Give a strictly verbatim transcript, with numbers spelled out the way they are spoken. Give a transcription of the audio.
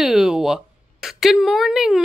Good morning,